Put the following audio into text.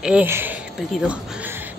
He pedido.